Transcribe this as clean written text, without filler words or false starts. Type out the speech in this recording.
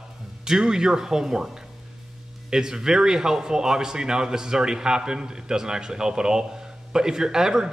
Do your homework. It's very helpful. Obviously, now that this has already happened, it doesn't actually help at all. But if you're ever